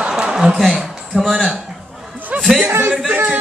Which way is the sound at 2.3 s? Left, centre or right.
Right.